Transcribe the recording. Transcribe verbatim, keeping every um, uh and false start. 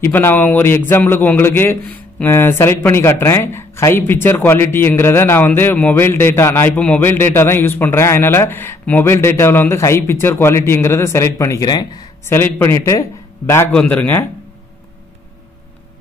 இப்போ நான் ஒரு எக்ஸாம்பிளுக்கு உங்களுக்கு செலக்ட் பண்ணி காட்டுறேன். ஹை பிக்சர் குவாலிட்டிங்கிறத நான் வந்து மொபைல் டேட்டா, நான் இப்போ மொபைல் டேட்டா தான் யூஸ் பண்ணுறேன். அதனால் மொபைல் டேட்டாவில் வந்து ஹை பிக்சர் குவாலிட்டிங்கிறத செலக்ட் பண்ணிக்கிறேன். செலக்ட் பண்ணிவிட்டு பேக் வந்துடுங்க.